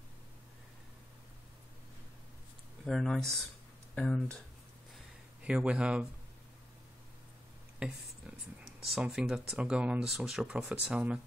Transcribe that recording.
Very nice. And here we have something that are going on the Sorcerer Prophet's helmet.